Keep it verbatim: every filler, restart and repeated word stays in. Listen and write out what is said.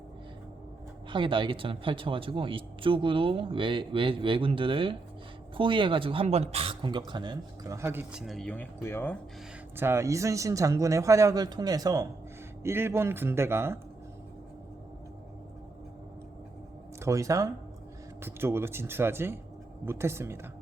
학의 날개처럼 펼쳐가지고 이쪽으로 외, 외, 왜군들을 포위해가지고 한번 팍 공격하는 그런 학익진을 이용했고요. 자, 이순신 장군의 활약을 통해서 일본 군대가 더 이상 북쪽으로 진출하지 못했습니다.